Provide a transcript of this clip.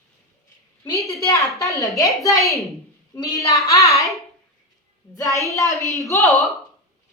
मी तिथे आता लगेच जाईन. मीला I, जाईनला will go.